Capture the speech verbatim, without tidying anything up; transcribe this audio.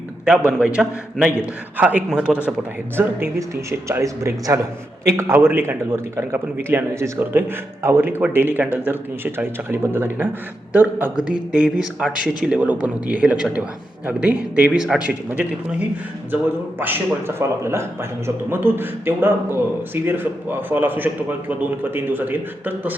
त्या बनवायच्या नाही आहेत. हा एक महत्त्वाचा सपोर्ट आहे. जर तेवीस तीनशे चाळीस ब्रेक झालं एक आवरली कॅन्डलवरती, कारण का आपण वीकली अनालिसिस करतोय, आवरली किंवा डेली कॅन्डल जर तीनशे चाळीसच्या खाली बंद झाली ना, तर अगदी तेवीस आठशेची लेवल ओपन होती, हे लक्षात ठेवा. अगदी तेवीस आठशेची, म्हणजे तिथूनही जवळजवळ पाचशे पॉईंटचा फॉल आपल्याला पाहायला मिळू शकतो. मग तो तेवढा सिव्हिअर फॉल असू शकतो का किंवा दोन किंवा तीन दिवसात येईल, तर तसं.